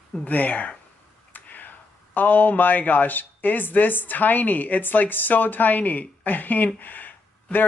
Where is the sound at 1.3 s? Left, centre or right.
Left.